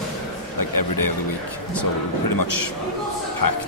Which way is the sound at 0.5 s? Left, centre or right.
Left.